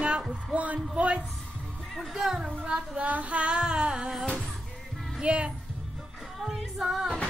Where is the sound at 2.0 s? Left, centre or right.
Centre.